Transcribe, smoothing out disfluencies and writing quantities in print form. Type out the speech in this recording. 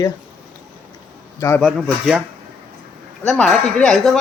દાળ ભાતનું ભજીયા. એટલે મારા ટીકડી આવી કરવા.